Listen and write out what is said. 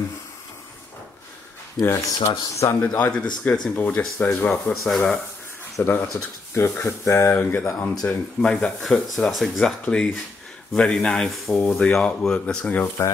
Yes, I sanded. I did a skirting board yesterday as well, I forgot to say that. So I don't have to do a cut there and get that onto and make that cut so that's exactly ready now for the artwork that's going to go up there.